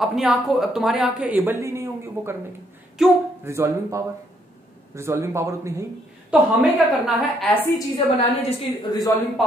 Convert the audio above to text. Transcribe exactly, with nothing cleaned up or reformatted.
अपनी आंखों, तुम्हारी आंखें एबल ही नहीं होंगी वो करने की। क्यों? Resolving power, resolving power उतनी है ही। तो हमें क्या करना है, ऐसी चीजें बनानी है जिसकी रिजॉल्विंग पावर।